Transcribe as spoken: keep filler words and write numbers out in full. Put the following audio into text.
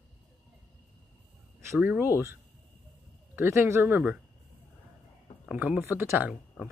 Three rules. Three things to remember. I'm coming for the title. I'm